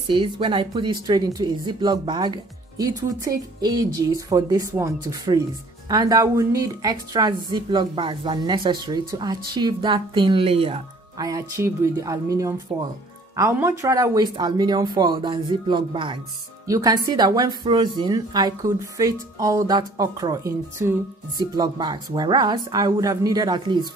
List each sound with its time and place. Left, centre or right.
0.1 s a woman's voice: centre